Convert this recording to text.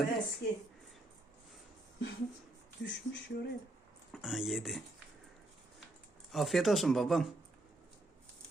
Eski. Düşmüş oraya. Ha, yedi. Afiyet olsun babam.